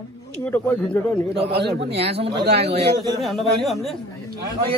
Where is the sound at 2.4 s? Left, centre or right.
Right.